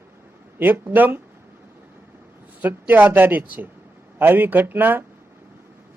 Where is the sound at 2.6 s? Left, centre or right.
Right.